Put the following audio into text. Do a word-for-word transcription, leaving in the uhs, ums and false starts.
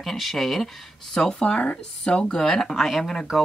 Shade. So far, so good. I am gonna go